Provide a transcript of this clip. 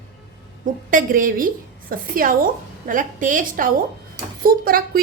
முட்டை கிரேவி சஸ்ஸியாகவும் நல்லா டேஸ்ட்டாகவும் சூப்பராக.